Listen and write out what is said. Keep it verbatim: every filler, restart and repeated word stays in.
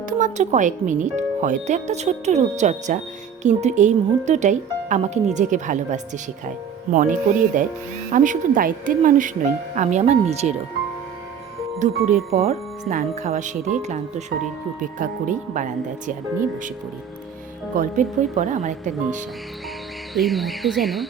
মাত্র কয়েক মিনিট, হয়তো একটা ছোট্ট রূপচর্চা, কিন্তু এই মুহূর্তটাই আমাকে নিজেকে ভালোবাসতে শেখায়, মনে করিয়ে দেয় আমি শুধু দায়িত্বের মানুষ নই, আমি আমার নিজেরও। দুপুরের পর স্নান খাওয়া সেরে ক্লান্ত শরীরকে উপেক্ষা করেই বারান্দায় চেয়ার নিয়ে বসে পড়ি। গল্পের বই পড়া আমার একটা নেশা। এই মুহূর্তে যেন।